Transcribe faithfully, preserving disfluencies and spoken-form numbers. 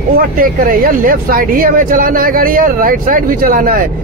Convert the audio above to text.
Overtake करें, या left side ही हमें चलाना है गाड़ी या राइट साइड भी चलाना है।